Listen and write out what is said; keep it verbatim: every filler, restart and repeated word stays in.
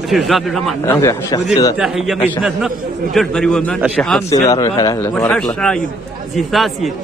جابر جمعنا ودير تحية ميتناتنا وجاج بري ومان. اش يحفظ سيدي ربي خير، تبارك الله. زي ثاسي.